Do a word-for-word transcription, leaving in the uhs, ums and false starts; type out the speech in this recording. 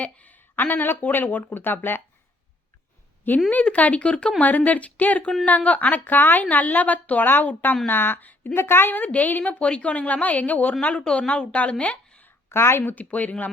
அண்ணன் நல்லா கூடையில் ஓட்டு கொடுத்தாப்புல. என்ன இதுக்கு அடிக்க ஒருக்க மருந்து அடிச்சுக்கிட்டே இருக்குன்னாங்க. ஆனால் காய் நல்லா தொலா விட்டோம்னா இந்த காய் வந்து டெய்லியுமே பொறிக்கணுங்களாமா. எங்கே ஒரு நாள் விட்டு ஒரு நாள் விட்டாலுமே காய் முத்தி போயிருங்களாமா.